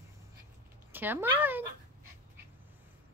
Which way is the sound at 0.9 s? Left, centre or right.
Centre.